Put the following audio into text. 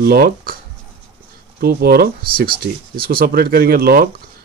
Log 2 power of 60। इसको separate करेंगे, log।